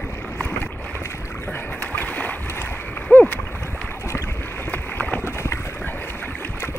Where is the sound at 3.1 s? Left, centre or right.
Left.